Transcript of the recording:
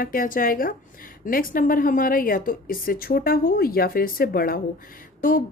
क्या जाएगा। Next number हमारा या तो इससे छोटा हो या फिर इससे बड़ा हो। तो।